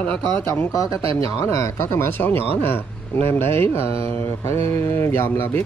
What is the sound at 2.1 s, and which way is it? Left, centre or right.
Mantra, left.